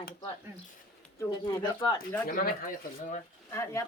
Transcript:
จะป้อน จะให้ไปป้อน ยังมาไม่เอาอย่าสนเพิ่มมา อ่ะยับ